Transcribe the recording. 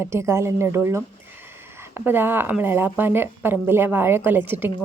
മറ്റേ കാലം തന്നെ ഇടുള്ളൂ. അപ്പോൾ ഇതാ നമ്മൾ എളാപ്പാന്റെ പറമ്പിലെ വാഴ കൊലച്ചിട്ട്.